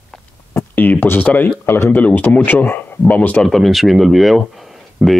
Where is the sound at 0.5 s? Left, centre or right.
Left.